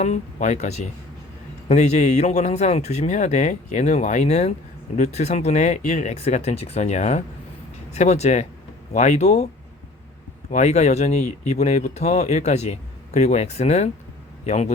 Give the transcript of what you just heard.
3y까지. 근데 이제 이런 건 항상 조심해야 돼. 얘는 y는 루트 3분의 1x 같은 직선이야. 세 번째, y도 y가 여전히 2분의 1부터 1까지, 그리고 x는 0부터.